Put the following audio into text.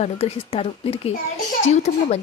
అనుగ్రహిస్తారు. వీరికి జీవితంలో మంచి